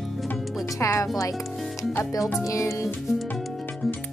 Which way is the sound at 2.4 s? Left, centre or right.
Left.